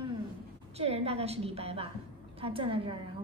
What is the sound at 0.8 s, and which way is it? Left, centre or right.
A woman's voice, centre.